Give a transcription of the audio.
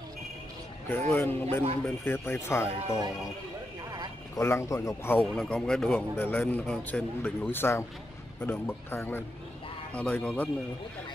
Kế bên bên bên phía tay phải có lăng Thoại Ngọc Hầu là có một cái đường để lên trên đỉnh núi Sam, cái đường bậc thang lên. Ở đây có rất.